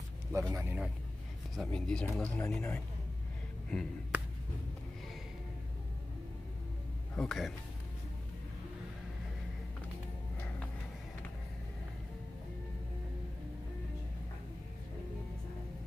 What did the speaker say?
11.99. Does that mean these are 11.99? Okay.